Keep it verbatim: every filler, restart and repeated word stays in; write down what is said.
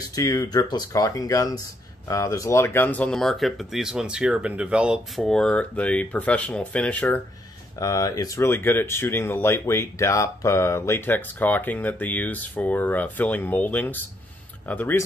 To you dripless caulking guns. Uh, there's a lot of guns on the market, but these ones here have been developed for the professional finisher. Uh, it's really good at shooting the lightweight D A P uh, latex caulking that they use for uh, filling moldings. Uh, the reason